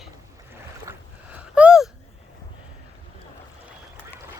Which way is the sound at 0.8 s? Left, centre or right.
Centre.